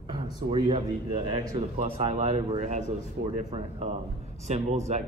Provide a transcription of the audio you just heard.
So where you have the X or the plus highlighted, where it has those four different symbols, that